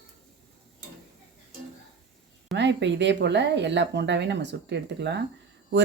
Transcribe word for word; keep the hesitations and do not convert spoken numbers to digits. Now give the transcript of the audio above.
இப்போ இதே போல் எல்லா போண்டாவையும் நம்ம சுட்டு எடுத்துக்கலாம். ஒரு